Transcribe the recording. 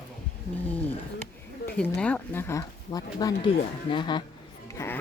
นี่ ถึงแล้วนะคะ วัดบ้านเดื่อนะคะ ค่ะ